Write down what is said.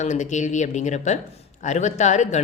இந்த கேள்வி அப்படிங்கிறப்ப 66.